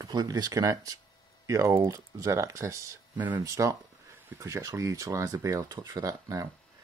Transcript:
Completely disconnect your old Z-axis minimum stop, because you actually utilise the BLTouch for that now.